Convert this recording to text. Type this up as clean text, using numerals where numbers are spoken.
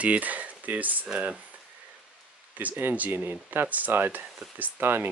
This engine in that side, that this timing.